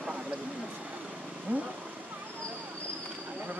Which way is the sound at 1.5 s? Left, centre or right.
Right.